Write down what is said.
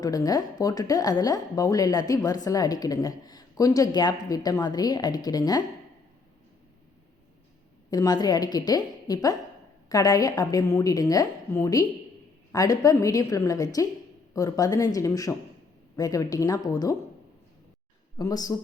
போட்டுடுங்க. போட்டுட்டு அதில் பவுல் எல்லாத்தையும் வரிசலாக அடுக்கிடுங்க. கொஞ்சம் கேப் விட்ட மாதிரி அடுக்கிடுங்க. இது மாதிரி அடுக்கிட்டு இப்போ கடாயை அப்படியே மூடிடுங்க. மூடி அடுப்பை மீடியம் ஃப்ளேமில் வச்சு ஒரு 15 நிமிஷம் வேக விட்டிங்கன்னா போதும். ரொம்ப.